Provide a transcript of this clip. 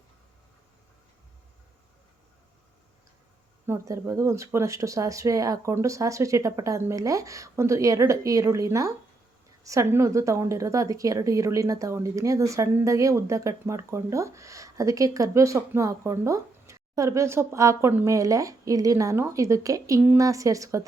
ನೋಡ್ತಾ ಇರ್ಬೋದು, ಒಂದು ಸ್ಪೂನಷ್ಟು ಸಾಸಿವೆ ಹಾಕ್ಕೊಂಡು, ಸಾಸಿವೆ ಚಿಟಪಟ ಅಂದಮೇಲೆ ಒಂದು 2 ಈರುಳ್ಳಿನ ಸಣ್ಣದು ತೊಗೊಂಡಿರೋದು, ಅದಕ್ಕೆ 2 ಈರುಳ್ಳಿನ ತೊಗೊಂಡಿದ್ದೀನಿ. ಅದು ಸಣ್ಣದಾಗೆ ಉದ್ದ ಕಟ್ ಮಾಡಿಕೊಂಡು ಅದಕ್ಕೆ ಕರ್ಬೇವು ಸೊಪ್ಪನ್ನು ಹಾಕ್ಕೊಂಡು, ಕರ್ಬೇವು ಸೊಪ್ಪು ಹಾಕ್ಕೊಂಡ್ಮೇಲೆ ಇಲ್ಲಿ ನಾನು ಇದಕ್ಕೆ ಹಿಂಗನ್ನ ಸೇರಿಸ್ಕೊತಾ.